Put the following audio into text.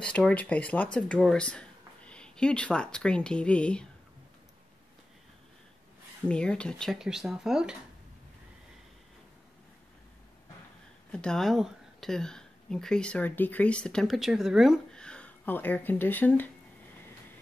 Storage space, lots of drawers, huge flat screen TV, mirror to check yourself out, a dial to increase or decrease the temperature of the room, all air conditioned.